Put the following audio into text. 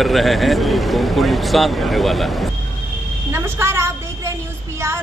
कर रहे हैं तो उनको नुकसान होने वाला है। नमस्कार, आप देख रहे हैं न्यूज़ पीआर।